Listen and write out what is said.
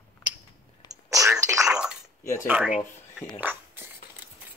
Or taking off. Yeah, take it off. Yeah.